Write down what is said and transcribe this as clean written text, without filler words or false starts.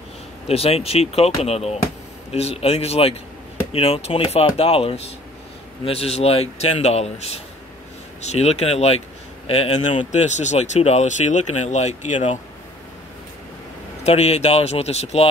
This ain't cheap coconut oil. I think it's like, you know, $25, and this is like $10. So you're looking at like, and then with this, it's like $2. So you're looking at like, you know, $38 worth of supply.